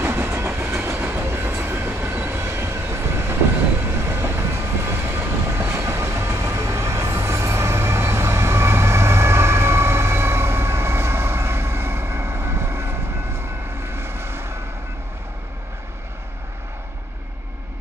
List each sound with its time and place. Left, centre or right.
0.0 s train: right